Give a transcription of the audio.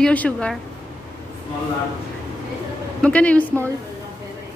Your sugar. Small, large. Magkano yung small?